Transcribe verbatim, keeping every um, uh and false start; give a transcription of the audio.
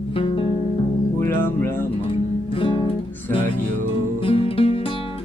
Ulam lamang sa Diyos.